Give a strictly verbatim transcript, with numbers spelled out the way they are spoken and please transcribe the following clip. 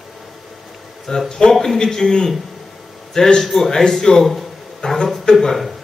За, токен гэж юм нь зайлшгүй I C O дагалддаг байна.